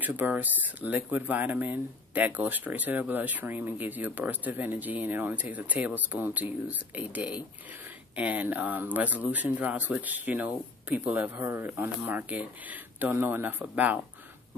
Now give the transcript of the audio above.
NutriBurst liquid vitamin that goes straight to the bloodstream and gives you a burst of energy, and it only takes a tablespoon to use a day. And Resolution Drops, which, you know, people have heard on the market, don't know enough about.